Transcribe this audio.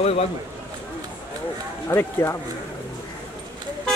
अरे क्या।